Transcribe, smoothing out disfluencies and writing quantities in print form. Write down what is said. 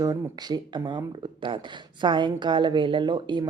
మృత్యోర్ముక్షి అమామృతాత్. సాయంకాల వేళలో ఈ